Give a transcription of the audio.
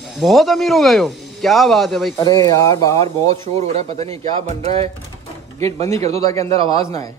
बहुत अमीर हो गए हो, क्या बात है भाई। अरे यार बाहर बहुत शोर हो रहा है, पता नहीं क्या बन रहा है। गेट बंद ही कर दो ताकि अंदर आवाज ना आए।